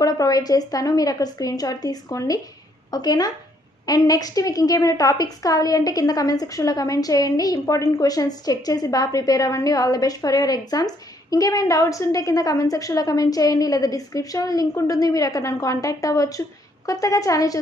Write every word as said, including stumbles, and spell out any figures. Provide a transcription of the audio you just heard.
కూడా ప్రొవైడ్ చేస్తాను, మీరు అక్కడ స్క్రీన్ షాట్ తీసుకోండి, ఓకేనా? అండ్ నెక్స్ట్ మీకు ఇంకేమైనా టాపిక్స్ కావాలి అంటే కింద కమెంట్ సెక్షన్లో కమెంట్ చేయండి. Important questions check చేసి బాగా ప్రిపేర్ అవ్వండి. All the best for your exams. ఇంకేమైనా డౌట్స్ ఉంటే కింద కమెంట్ సెక్షన్లో కమెంట్ చేయండి, లేదా డిస్క్రిప్షన్లో లింక్ ఉంటుంది, మీరు అక్కడ నన్ను కాంటాక్ట్ అవ్వచ్చు. కొత్తగా ఛానల్.